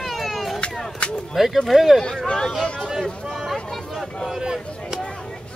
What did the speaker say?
Make him hit it.